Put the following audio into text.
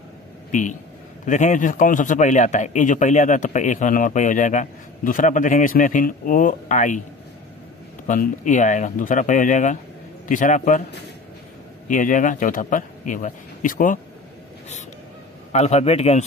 P। तो देखेंगे इसमें कौन सबसे पहले आता है, ए जो पहले आता है तो एक नंबर पर हो जाएगा। दूसरा पर देखेंगे इसमें फिर ओ आई तो ये आएगा, दूसरा पर हो जाएगा, तीसरा पर ये हो जाएगा, चौथा पर ये होगा। इसको अल्फ़ाबेट के अनुसार।